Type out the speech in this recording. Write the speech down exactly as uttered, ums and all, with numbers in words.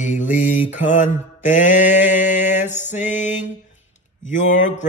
Freely confessing your